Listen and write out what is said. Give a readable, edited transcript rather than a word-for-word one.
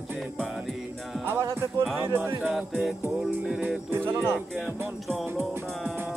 যে পারি না। আমার সাথে করলি রে আমার তুই। সাথে করলি রে তুই ছলনা। কেমন ছলনা।